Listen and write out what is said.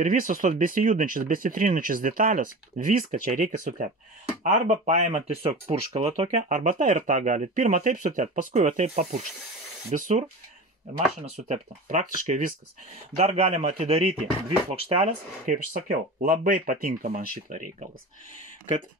Ir visos tos besijudančios, besitrinančios detalės, viską čia reikia sutept. Arba paima tiesiog purškalą tokią, arba tą ir tą galit. Pirmą taip sutept, paskui va taip papurkšt. Visur mašina sutepta. Praktiškai viskas. Dar galima atidaryti dvi plokštelės, kaip aš sakiau, labai patinka man šitą reikalas. Kad